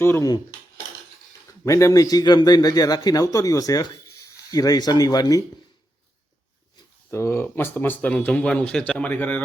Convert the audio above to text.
ચૂરમું. મેડમની ચીગમ દઈને રજા રાખીને આવતો રહ્યો છે એ રહી શનિવારની. તો મસ્ત મસ્તનું જમવાનું છે તમારી ઘરે.